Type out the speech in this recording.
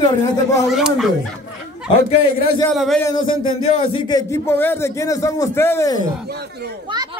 Lo arruinaste vos hablando. Ok, gracias a la bella no se entendió, así que equipo verde, ¿quiénes son ustedes? Cuatro.